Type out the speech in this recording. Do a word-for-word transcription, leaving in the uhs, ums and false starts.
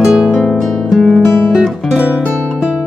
(no speech)